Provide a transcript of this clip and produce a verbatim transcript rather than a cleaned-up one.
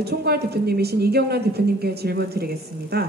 총괄 대표님이신 이경란 대표님께 질문 드리겠습니다.